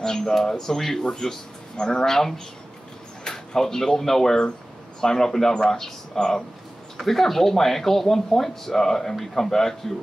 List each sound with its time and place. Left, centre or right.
0.0 s speech: centre
7.0 s speech: centre